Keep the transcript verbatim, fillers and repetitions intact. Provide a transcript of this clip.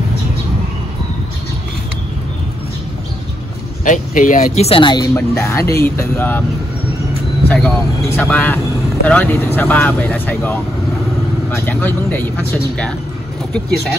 Đấy, thì uh, chiếc xe này mình đã đi từ uh, Sài Gòn đi Sapa, sau đó đi từ Sapa về lại Sài Gòn và chẳng có vấn đề gì phát sinh cả. Một chút chia sẻ.